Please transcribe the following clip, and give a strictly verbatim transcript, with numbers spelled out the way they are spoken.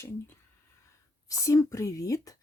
Всім привіт!